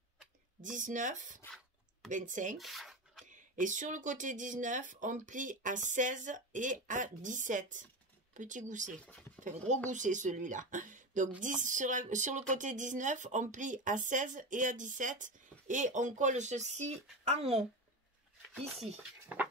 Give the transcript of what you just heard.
19, 25. Et sur le côté 19, on plie à 16 et à 17. Petit gousset. Enfin, gros gousset celui-là. Donc 10, sur le côté 19, on plie à 16 et à 17. Et on colle ceci en haut. Ici.